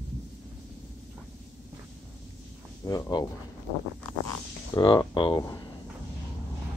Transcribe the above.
Uh-oh. Uh-oh.